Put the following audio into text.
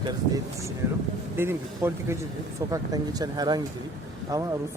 Diye düşünüyorum. Dediğim gibi politikacı değil, sokaktan geçen herhangi biri ama Rus.